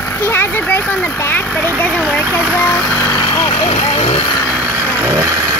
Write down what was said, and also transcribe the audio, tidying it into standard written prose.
He has a brake on the back, but it doesn't work as well. But it works.